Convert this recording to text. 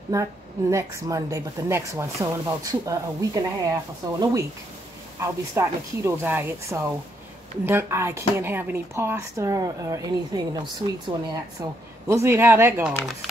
Not next Monday, but the next one. So in about a week and a half or so, in a week, I'll be starting a keto diet. So I can't have any pasta or anything, no sweets on that. So we'll see how that goes.